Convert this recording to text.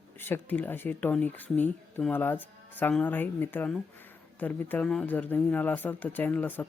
शकतील असे टॉनिक्स मी तुम्हाला आज सांगणार आहे मित्रांनो. तर मित्रांनो, जर नवीन आला असाल तर चॅनलला.